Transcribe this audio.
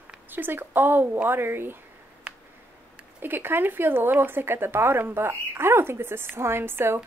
It's just like all watery. Like it kind of feels a little thick at the bottom, but I don't think this is slime, so.